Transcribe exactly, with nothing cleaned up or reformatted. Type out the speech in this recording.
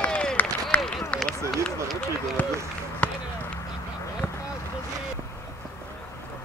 Du machst ja jedes Mal einen Hattrick oder so.